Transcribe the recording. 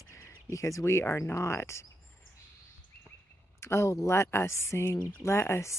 because we are not. Oh, let us sing. Let us